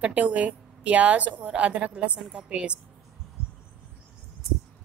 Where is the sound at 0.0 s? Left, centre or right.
Right.